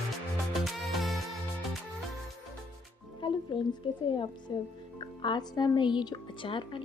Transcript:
Hello friends, कैसे हैं आप सब। आज ना मैं ये जो अचार वाली